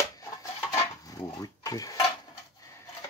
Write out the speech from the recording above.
Вот.